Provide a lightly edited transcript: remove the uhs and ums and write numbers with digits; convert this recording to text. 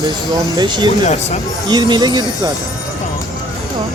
515, 20. Dersen. 20 ile girdik zaten. Tamam.